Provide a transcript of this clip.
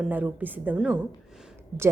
ರೂಪಿಸಿದವನು.